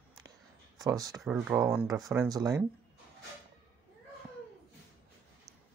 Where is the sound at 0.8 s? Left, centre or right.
Centre.